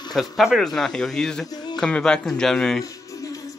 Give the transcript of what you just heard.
Because Pepper is not here. He's coming back in January.